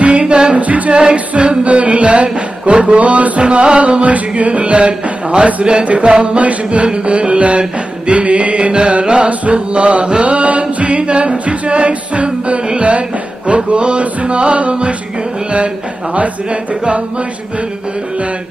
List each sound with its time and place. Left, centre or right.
0.2 s music: right
0.6 s music: right
1.1 s music: right
3.0 s music: right
3.8 s music: right
10.2 s a capella: right
12.7 s music: right